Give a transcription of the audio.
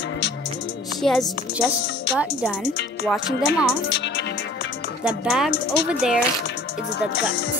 She has just got done washing them off. The bag over there is the guts.